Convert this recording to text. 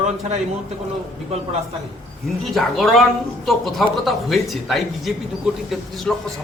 ছাড়া এই মুহূর্তে কোনো বিকল্প রাস্তা নেই। হিন্দু জাগরণ তো কোথাও কোথাও হয়েছে, তাই বিজেপি 2 কোটি 33 লক্ষ।